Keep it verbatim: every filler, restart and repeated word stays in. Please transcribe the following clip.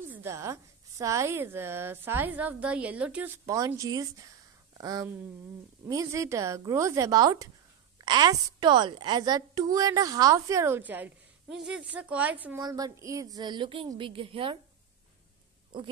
The size uh, size of the yellow tube sponge is um, means it uh, grows about as tall as a two and a half year old child. Means it's uh, quite small, but it's uh, looking big here. Okay.